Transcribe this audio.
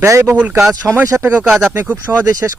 ব্যয়বহুল কাজ, সময় সাপেক্ষ কাজ আপনি খুব সহজে শেষ।